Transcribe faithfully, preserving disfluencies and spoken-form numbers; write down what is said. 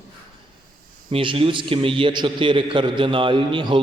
Між людськими є чотири кардинальні.